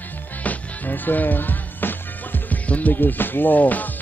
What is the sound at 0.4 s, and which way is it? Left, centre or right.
Music, left.